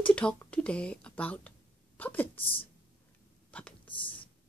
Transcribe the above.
To talk today about puppets. Puppets.